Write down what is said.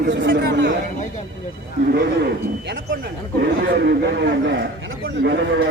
ఈరోజు ఎన్టీఆర్ విగ్రహం వద్ద.